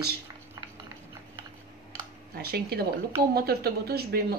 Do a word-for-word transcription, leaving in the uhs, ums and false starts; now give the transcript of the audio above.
عشان كده بقول لكم ما ترتبطوش.